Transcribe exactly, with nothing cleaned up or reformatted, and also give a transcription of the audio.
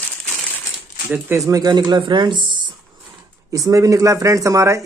देखते हैं इसमें क्या निकला फ्रेंड्स। इसमें भी निकला फ्रेंड्स हमारा।